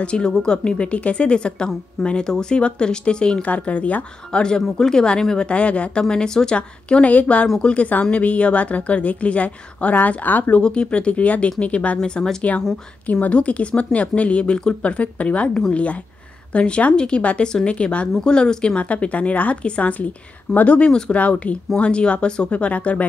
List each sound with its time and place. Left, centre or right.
0.0 s a woman's voice: left
3.4 s speech: left
4.3 s a woman's voice: left
5.5 s a woman's voice: left
7.1 s speech: left
10.6 s a woman's voice: left
12.0 s a woman's voice: centre
13.0 s a woman's voice: left
18.8 s speech: left